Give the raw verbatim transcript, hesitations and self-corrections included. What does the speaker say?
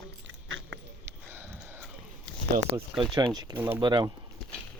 Зараз ось качанчиків наберемо.